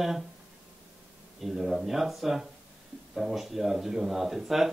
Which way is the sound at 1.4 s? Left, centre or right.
Centre.